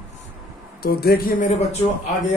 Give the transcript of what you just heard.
तो देखिए मेरे बच्चों, आ गया।